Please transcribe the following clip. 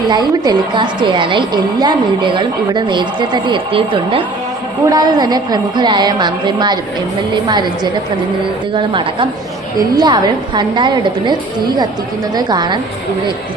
Live telecast ചെയ്യാനായി എല്ലാ മീഡിയകളും ഇവിടെ നേരത്തെ തന്നെ എത്തിയിട്ടുണ്ട്. കൂടാതെ തന്നെ പ്രമുഖരായ മന്ത്രിമാരും MLA-മാരും ജനപ്രതിനിധികളും അടക്കം എല്ലാവരും ഭണ്ഡാരടുപ്പിന് തീ കത്തിക്കുന്നത് കാണാൻ ഇവിടെ.